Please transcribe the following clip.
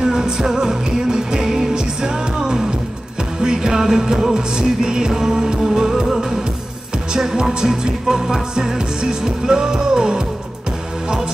Tuck in the danger zone. We gotta go to the underworld. Check 1, 2, 3, 4, 5 senses will blow.